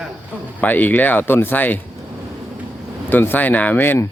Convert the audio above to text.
ไปอีกแล้วต้นไส้ ต้นไส้หนาเม่น